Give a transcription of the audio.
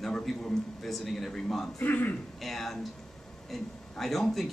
Number of people who are visiting it every month. And I don't think